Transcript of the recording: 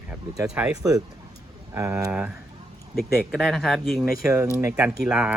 ครับหรือจะใช้ฝึก เด็กๆก็ได้นะครับ ยิงในเชิงในการกีฬา